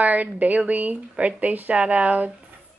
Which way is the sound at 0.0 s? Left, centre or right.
Right.